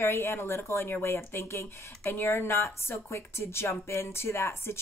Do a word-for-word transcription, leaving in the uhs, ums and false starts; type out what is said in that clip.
Very analytical in your way of thinking, and you're not so quick to jump into that situation.